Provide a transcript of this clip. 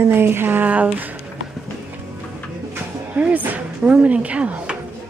And they have, where is Roman and Callum?